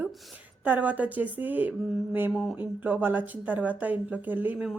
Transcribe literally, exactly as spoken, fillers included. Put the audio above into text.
తర్వాత వచ్చేసి మేము ఇంట్లో వాళ్ళు వచ్చిన తర్వాత ఇంట్లోకి వెళ్ళి మేము.